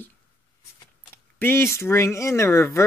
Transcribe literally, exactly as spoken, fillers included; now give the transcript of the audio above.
Beast Ring in the reverse.